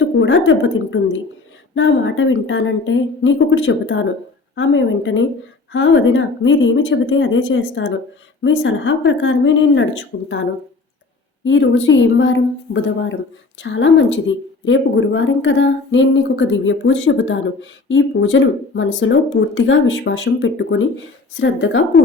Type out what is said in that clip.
కూడా దెబ్బతింటుంది. నా మాట వింటానంటే నీకొకటి చెబుతాను. ఆమె వెంటనే, హా వదిన, మీరేమి చెబితే అదే చేస్తాను. మీ సలహా ప్రకారమే నేను నడుచుకుంటాను. ఈరోజు ఏం వారం? బుధవారం. చాలా మంచిది. రేపు గురువారం కదా. నేను నీకు ఒక దివ్య పూజ చెబుతాను. ఈ పూజను మనసులో పూర్తిగా విశ్వాసం పెట్టుకొని శ్రద్ధగా.